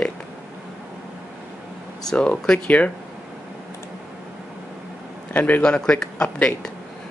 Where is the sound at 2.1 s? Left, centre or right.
Centre.